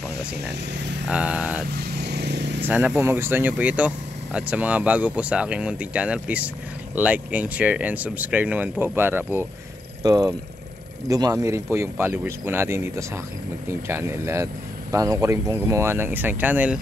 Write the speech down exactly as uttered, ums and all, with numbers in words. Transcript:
Pangasinan. At sana po magustuhan nyo po ito. At sa mga bago po sa aking munting channel, please like and share and subscribe naman po para po um, dumami rin po yung followers po natin dito sa aking munting channel. At plano ko rin pong gumawa ng isang channel.